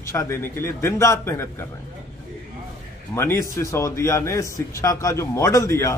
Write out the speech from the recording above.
शिक्षा देने के लिए दिन रात मेहनत कर रहे हैं। मनीष सिसोदिया ने शिक्षा का जो मॉडल दिया।